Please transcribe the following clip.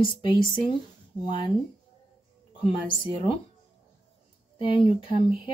Spacing 1, 0. Then you come here.